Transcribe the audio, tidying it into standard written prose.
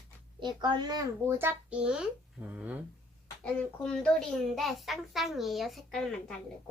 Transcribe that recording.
이거는 모자핀. 얘는 곰돌이인데 쌍쌍이에요. 색깔만 다르고.